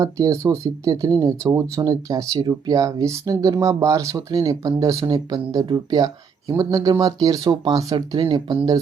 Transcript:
1370થી લઈને 1483 રૂપિયા, વિસનગરમાં 1200થી લઈને 1515 રૂપિયા, હિંમતનગરમાં 1365થી લઈને 15.